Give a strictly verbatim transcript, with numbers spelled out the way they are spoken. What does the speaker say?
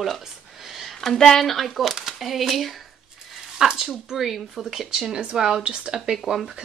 Lots. And then I got a actual broom for the kitchen as well, just a big one because